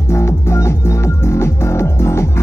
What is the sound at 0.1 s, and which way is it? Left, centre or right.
Music, left.